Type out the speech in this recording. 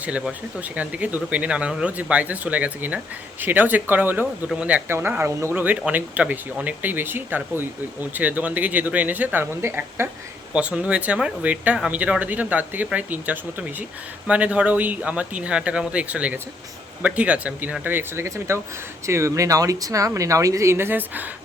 ছেলে বসে, তো সেখান থেকে দুটো পেন্ডেন্ট আনানো হলো যে বাই চান্স চলে গেছে কিনা সেটাও চেক করা হলো, দুটোর মধ্যে একটাও না। আর অন্যগুলো ওয়েট অনেকটা বেশি, অনেকটাই বেশি। তারপর ওই ওই ছেলের দোকান থেকে যে দুটো এনেছে তার মধ্যে একটা পছন্দ হয়েছে আমার, ওয়েটটা আমি যেটা অর্ডার দিলাম তার থেকে প্রায় 300-400 মতো বেশি, মানে ধরো ওই আমার 3000 টাকার মতো এক্সট্রা লেগেছে। বাট ঠিক আছে, আমি 3000 টাকা এক্সট্রা লেগেছে, আমি তাও মানে নেওয়ার ইচ্ছা না, মানে নেওয়ার in the sense.